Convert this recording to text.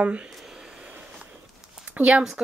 Я вам скажу.